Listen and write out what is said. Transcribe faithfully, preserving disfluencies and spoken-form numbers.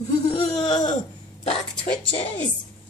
Back twitches.